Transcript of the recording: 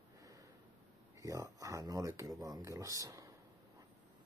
Ja hän oli kyllä vankilassa.